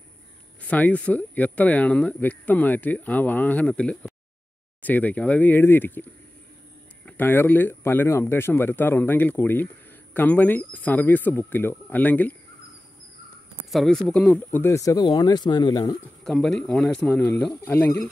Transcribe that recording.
Size എത്രയാണെന്ന് വ്യക്തമായിട്ട് ആ വാഹനത്തിൽ ചെയ്തേക്കും, അതായത് എഴുതിയിരിക്കും. ടയറിൽ പലരും അപ്ഡേഷൻ വരുത്താറുണ്ടെങ്കിൽ കൂടിയും കമ്പനി സർവീസ് ബുക്കിലോ അല്ലെങ്കിൽ സർവീസ് ബുക്കെന്ന് ഉദ്ദേശിച്ചത് ഓണേഴ്സ് മാനുവലാണ്, കമ്പനി ഓണേഴ്സ് മാനുവലിലോ അല്ലെങ്കിൽ